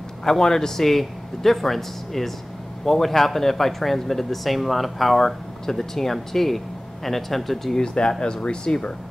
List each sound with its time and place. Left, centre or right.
0.2 s speech: centre
7.8 s speech: centre